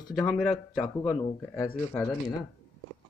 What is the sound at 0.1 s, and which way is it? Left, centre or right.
Speech, centre.